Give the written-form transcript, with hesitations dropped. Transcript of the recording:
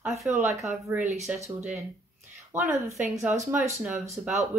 I feel like I've really settled in. One of the things I was most nervous about